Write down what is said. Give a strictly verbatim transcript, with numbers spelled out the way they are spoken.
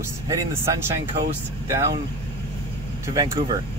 Heading the Sunshine Coast down to Vancouver.